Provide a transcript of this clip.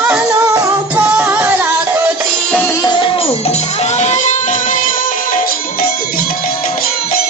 পরাগতি।